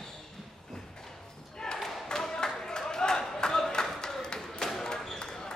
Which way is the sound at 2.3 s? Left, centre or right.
Left.